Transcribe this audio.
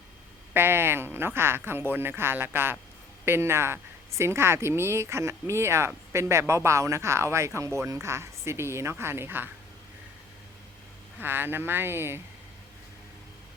แป้งเนาะค่ะข้างบนนะคะ แล้วก็เป็น สินค้าที่มีเป็นแบบเบาๆนะคะ เอาไว้ข้างบนค่ะสีดีเนาะค่ะนี่ค่ะ ผ้าอนามัย